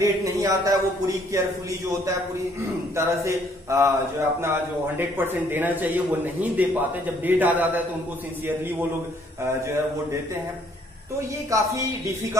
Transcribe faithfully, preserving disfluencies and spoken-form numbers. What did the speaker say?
Date नहीं आता है वो पूरी केयरफुली जो होता है, पूरी तरह से जो है अपना जो हंड्रेड परसेंट देना चाहिए वो नहीं दे पाते। जब डेट आ जाता है तो उनको सिंसियरली वो लोग जो है वो देते हैं। तो ये काफी डिफिकल्ट।